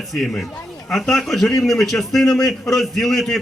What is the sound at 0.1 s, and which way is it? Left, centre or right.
A man's voice, centre.